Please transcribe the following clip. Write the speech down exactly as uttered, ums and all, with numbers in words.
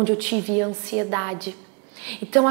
Onde eu tive ansiedade. Então,